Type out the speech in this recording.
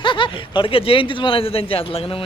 थोडक्यात जयंतीच म्हणायचं त्यांच्या आज लग्न.